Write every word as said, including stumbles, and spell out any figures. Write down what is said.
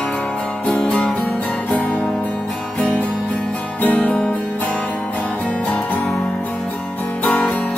(no speech)